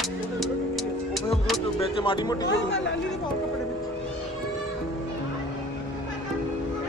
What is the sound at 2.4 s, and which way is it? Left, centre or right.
Speech, left.